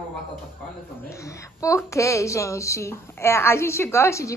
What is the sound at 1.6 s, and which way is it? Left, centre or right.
Speech, centre.